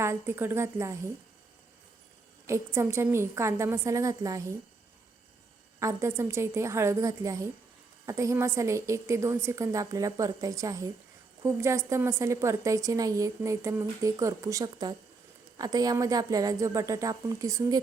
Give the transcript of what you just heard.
लाल तिखट घातला आहे. 1 चमचा मी कांदा मसाला घातला आहे. अर्धा चमचा इथे हळद घातली आहे. आता हे मसाले 1 ते 2 सेकंद आपल्याला परतायचे आहेत. खूप जास्त मसाले परतायचे नाही आहेत, नाहीतर मग ते करपू शकतात. आता यामध्ये आपल्याला जो बटाटा आपण किसून घेतला.